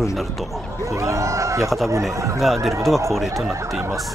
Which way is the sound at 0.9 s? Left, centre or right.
Right.